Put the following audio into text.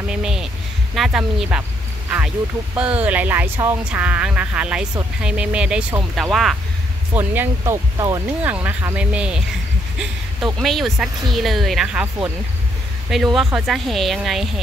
แม่ๆน่าจะมีแบบ ยูทูบเบอร์หลายๆ ช่องช้างนะคะไลฟ์สดให้แม่ๆได้ชม แต่ว่าฝนยังตกต่อเนื่องนะคะแม่ๆ ตกไม่หยุดสักทีเลยนะคะ ฝน ไม่รู้ว่าเขาจะแห่ยังไงแห่